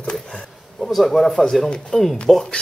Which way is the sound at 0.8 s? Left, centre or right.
Centre.